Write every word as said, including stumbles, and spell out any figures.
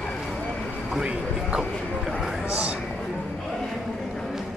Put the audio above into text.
Green economy, guys.